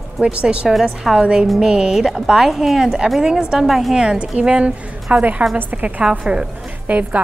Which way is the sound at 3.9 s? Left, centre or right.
Centre.